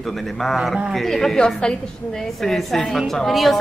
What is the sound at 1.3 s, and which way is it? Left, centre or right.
Speech, centre.